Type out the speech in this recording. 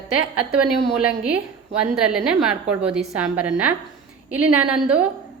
ಅಥವಾ ನೀವು ಮೂಲಂಗಿ ಒಂದರಲ್ಲೇ ಮಾಡ್ಕೊಳ್ಬೋದು ಈ ಸಾಂಬಾರನ್ನು. ಇಲ್ಲಿ ನಾನೊಂದು